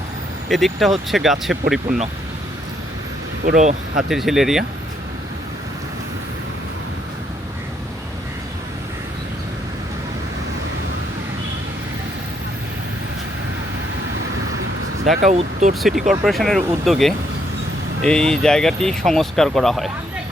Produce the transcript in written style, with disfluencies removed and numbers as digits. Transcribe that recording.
এদিকটা হচ্ছে গাছে পরিপূর্ণ, পুরো হাতিরঝিল এরিয়া। ঢাকা উত্তর সিটি কর্পোরেশনের উদ্যোগে এই জায়গাটি সংস্কার করা হয়।